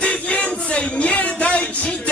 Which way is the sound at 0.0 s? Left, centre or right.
Left.